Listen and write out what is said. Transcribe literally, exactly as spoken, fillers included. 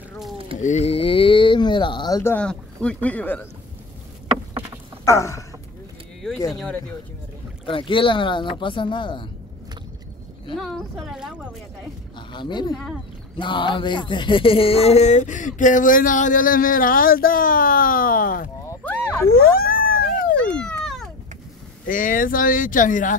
Eh, Esmeralda. Uy, uy, Esmeralda. Ah. Uy, uy, uy, señores, digo Chimirrín. Tranquila, Esmeralda, no pasa nada. No, solo el agua voy a caer. Ajá, mire. No, viste. ¡Qué buena salió la Esmeralda! Oh, ¡Uh! Esa bicha, mira.